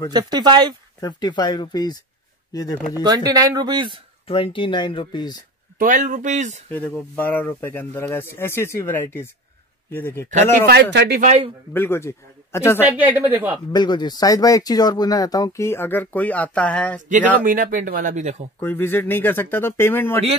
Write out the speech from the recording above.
55 55 rupees. ये देखो जी, 29 rupees, 29 rupees, 12 rupees. ये देखो 12 रुपए के अंदर अगर ऐसी ऐसी वैरायटीज। ये देखिए 35 35। बिल्कुल जी। अच्छा इस टाइप के आइटम देखो आप। बिल्कुल जी। शाहिद भाई एक चीज और पूछना चाहता हूँ कि अगर कोई आता है, ये देखो मीना पेंट वाला भी देखो, कोई विजिट नहीं कर सकता तो पेमेंट ये।